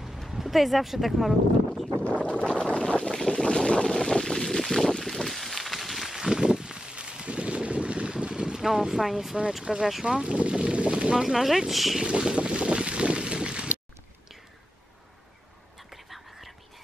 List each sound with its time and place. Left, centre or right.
0.3 s speech: centre
2.5 s boat: left; by 8.6 s centre
8.6 s speech: centre
10.0 s speech: right
11.1 s speech: centre
12.0 s a sound: right
15.9 s whispering: centre